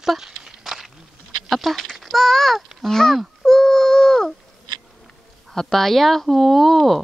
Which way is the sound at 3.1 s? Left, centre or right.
Centre.